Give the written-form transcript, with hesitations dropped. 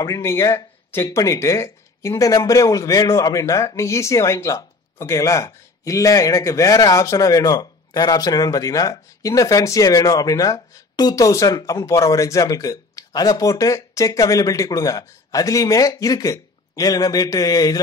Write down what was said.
அப்படின்னு நீங்கள் செக் பண்ணிவிட்டு இந்த நம்பரே உங்களுக்கு வேணும் அப்படின்னா நீங்கள் ஈஸியாக வாங்கிக்கலாம். ஓகேங்களா? இல்லை எனக்கு வேறு ஆப்ஷனாக வேணும், வேறு ஆப்ஷன் என்னென்னு பார்த்தீங்கன்னா இன்னும் ஃபேன்சியாக வேணும் அப்படின்னா 2000 அப்படின்னு போகிற ஒரு எக்ஸாம்பிளுக்கு அதை போட்டு செக் அவைலபிலிட்டி கொடுங்க. அதுலேயுமே இருக்குது 7 நம்பர் 8 இதில்.